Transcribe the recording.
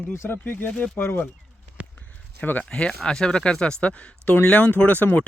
दुसरं पीक आहे ते परवल. हे बघा, हे अशा प्रकारचं असतं, तोंडल्याहून थोडंसं मोठं.